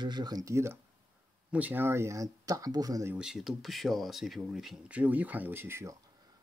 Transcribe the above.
实是很低的。目前而言，大部分的游戏都不需要 CPU 睿频，只有一款游戏需要。